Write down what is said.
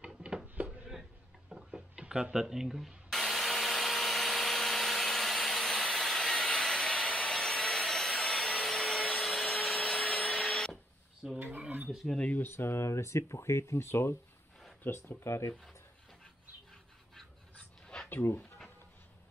To cut that angle. So I'm just gonna use a reciprocating saw just to cut it through.